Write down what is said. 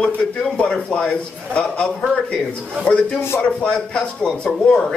With the doom butterflies of hurricanes, or the doom butterfly of pestilence or war or